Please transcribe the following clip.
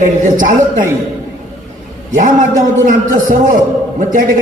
ते चालत नाही. या माध्यमातून आमच्या सर्व मग त्या ठिकाणी.